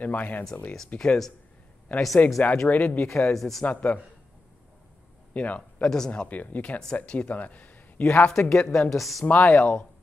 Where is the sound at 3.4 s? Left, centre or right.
Centre.